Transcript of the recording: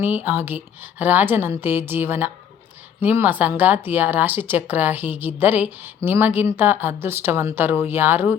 ಆಗಿ ರಾಜನಂತೆ ಜೀವನ. ನಿಮ್ಮ ಸಂಗಾತಿಯ ರಾಶಿಚಕ್ರ ಹೀಗಿದ್ದರೆ ನಿಮಗಿಂತ ಅದೃಷ್ಟವಂತರು ಯಾರೂ.